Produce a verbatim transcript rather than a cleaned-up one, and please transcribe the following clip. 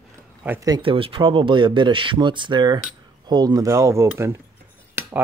I think there was probably a bit of schmutz there holding the valve open.